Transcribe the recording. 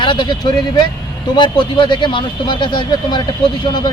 সারা দেশে ছড়িয়ে দিবে। তোমার প্রতিভা দেখে মানুষ তোমার কাছে আসবে, তোমার একটা পজিশন হবে।